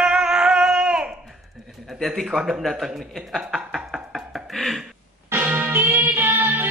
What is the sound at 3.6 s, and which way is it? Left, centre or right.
Knock, centre.